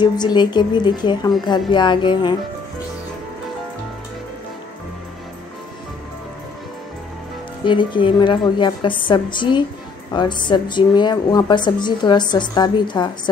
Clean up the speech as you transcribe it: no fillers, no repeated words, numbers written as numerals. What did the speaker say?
उब्जी लेके भी देखिए हम घर भी आ गए हैं। ये देखिए मेरा हो गया आपका सब्जी, और सब्जी में वहाँ पर सब्जी थोड़ा सस्ता भी था।